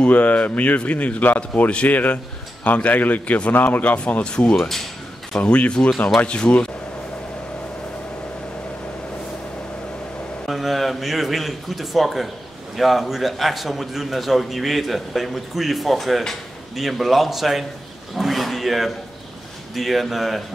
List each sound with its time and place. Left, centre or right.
0.1 s a man's voice: left
10.4 s a man's voice: centre
18.1 s a sound: centre
19.7 s a man's voice: centre